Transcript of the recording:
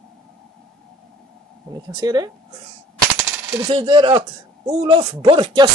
Om ni kan se det. Det betyder att Olof Borka.